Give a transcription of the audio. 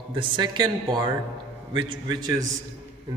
The second part, which is in